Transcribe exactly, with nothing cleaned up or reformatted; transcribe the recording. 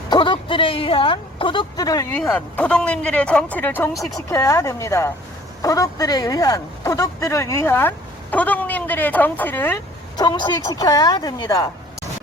도둑들에 의한, 도둑들을 위한 도둑님들의 정치를 종식시켜야 됩니다. 도둑들에 의한, 도둑들을 위한 도둑님들의 정치를 종식시켜야 됩니다.